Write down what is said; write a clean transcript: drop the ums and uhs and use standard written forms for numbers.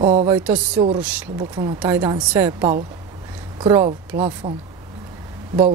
To se sve urušilo, bukvalno taj dan, sve je palo. Krov, plafon. Bogu.